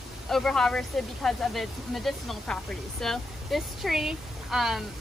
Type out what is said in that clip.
Overharvested because of its medicinal properties. So this tree,